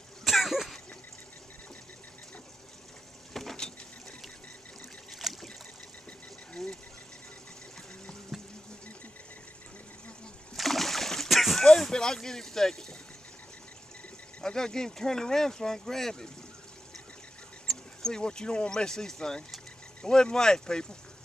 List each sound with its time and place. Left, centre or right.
0.2 s throat clearing: centre
3.3 s a sound: centre
5.2 s boat: centre
6.5 s a sound: centre
8.3 s water: centre
10.5 s splash: centre
14.4 s speech: centre
17.6 s speech: centre